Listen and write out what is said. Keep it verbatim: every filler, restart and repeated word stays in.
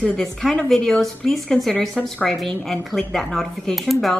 To this kind of videos, please consider subscribing and click that notification bell.